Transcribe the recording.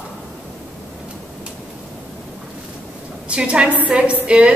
2 times 6 is